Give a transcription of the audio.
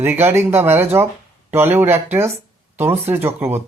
Regarding the marriage of Tollywood actress Tanushree Chakraborty.